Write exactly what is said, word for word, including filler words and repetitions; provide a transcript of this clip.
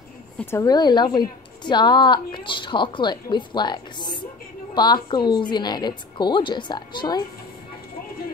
It's a really lovely dark chocolate with like sparkles in it. It's gorgeous actually.